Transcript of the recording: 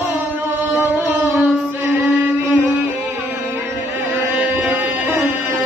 Novo se vije.